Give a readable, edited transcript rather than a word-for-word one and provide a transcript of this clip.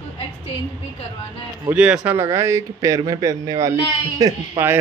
Exchange भी करवाना है। मुझे ऐसा लगा है कि पैर में पहनने वाली पायल।